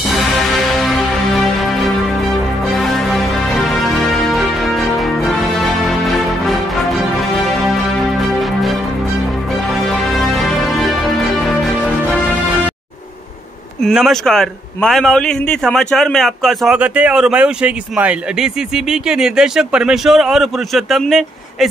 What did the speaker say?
नमस्कार, my Mauli Hindi समाचार में आपका स्वागत है और मैं हूं शेख इस्माइल। DCCB के निर्देशक परमेश्वर और पुरुषोत्तम ने इस